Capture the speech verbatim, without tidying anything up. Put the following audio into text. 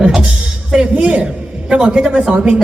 เสด็จพี่กระหม่อมแค่จะมาสอนเพลง